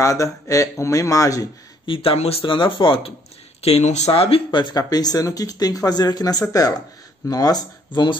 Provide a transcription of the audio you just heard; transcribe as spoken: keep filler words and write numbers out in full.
É uma imagem e tá mostrando a foto. Quem não sabe vai ficar pensando o que que tem que fazer aqui nessa tela. Nós vamos